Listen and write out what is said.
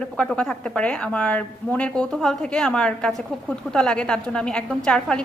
পোকা টোকা থাকতে পারে। আমার মনের কৌতূহল থেকে আমার কাছে খুব খুঁতখুঁতা লাগে, তার জন্য আমি একদম চার ফালি।